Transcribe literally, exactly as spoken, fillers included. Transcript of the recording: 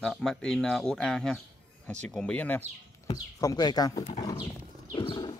Đó, made in u ét a ha, hàng xịn của Mỹ anh em, không có e căng.